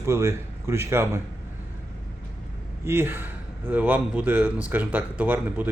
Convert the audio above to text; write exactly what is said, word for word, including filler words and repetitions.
Пили крючками. І вам буде, ну, скажімо так, товар не буде.